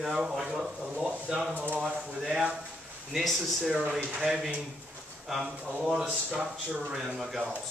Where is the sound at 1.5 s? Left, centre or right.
Right.